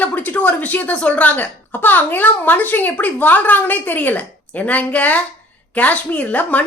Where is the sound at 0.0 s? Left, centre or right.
Left.